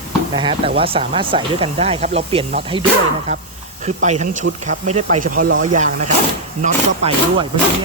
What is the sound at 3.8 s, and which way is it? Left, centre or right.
Speech, right.